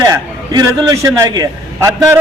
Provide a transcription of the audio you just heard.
ಈ ರೆಸೊಲ್ಯೂಷನ್ ಆಗಿ 16.